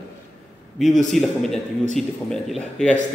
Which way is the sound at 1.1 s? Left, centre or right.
Centre.